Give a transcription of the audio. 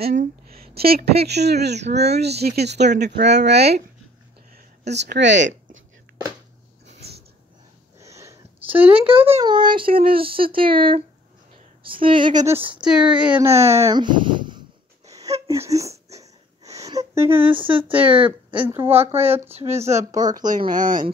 And take pictures of his roses he gets learned to grow, right? That's great. So they didn't go there. We're actually going to sit there. So they're going to sit there and they're going to sit there and walk right up to his Barkley Mountain.